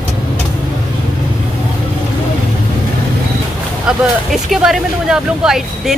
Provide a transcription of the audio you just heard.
अब इसके बारे में तो मुझे आप लोगों को देने।